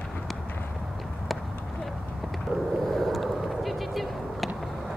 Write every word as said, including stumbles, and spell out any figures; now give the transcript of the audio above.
Two, two, two.